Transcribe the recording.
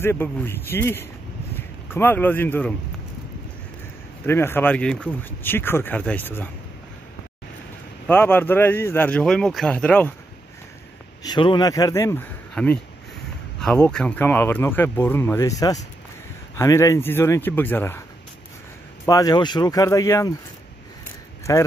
Бигӯӣ ки кӯмак лозим дорам. Бирем як хабар гирем, ку чӣ кор карда истодам. Ва бардори азиз, дар ҷоҳои мо каҳдрав шурӯъ накардем. Ҳамин ҳаво камкам аврнока, борун омадаистааст. Ҳаминра интизорем ки бигзара. Баъзеҳо шурӯъ кардагиянд.